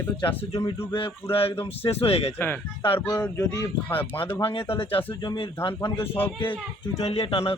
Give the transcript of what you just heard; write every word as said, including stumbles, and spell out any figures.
তো চাষের জমি ডুবে পুরো একদম শেষ হয়ে গেছে। হ্যাঁ। তারপর যদি ভা- বাঁধ ভাঙে, তাহলে চাষের জমির ধান ফানকে সবকে চুচলিয়ে টানা।